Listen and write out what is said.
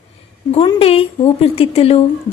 గుండె, ఊపిరితిత్తులు,